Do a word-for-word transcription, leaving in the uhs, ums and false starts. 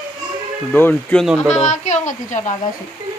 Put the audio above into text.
ഇടോ, എനിക്കൊന്നുണ്ടോ? ബാക്കി അവൻ കത്തിച്ചോട്ടോ ആകാശ്.